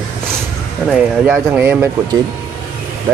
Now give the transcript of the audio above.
Cái này giao cho người em bên quận 9.